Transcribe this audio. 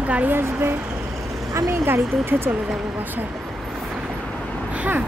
গাড়ি আসবে, আমি গাড়িতে উঠে চলে যাব বাসায়। হ্যাঁ।